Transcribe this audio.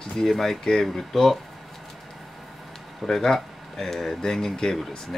HDMI ケーブルと、これが、電源ケーブルですね。